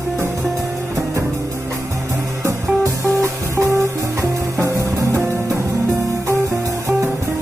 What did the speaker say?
(no speech)